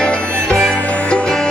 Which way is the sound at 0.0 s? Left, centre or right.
Centre.